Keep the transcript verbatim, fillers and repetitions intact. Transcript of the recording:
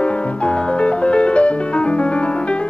(no speech)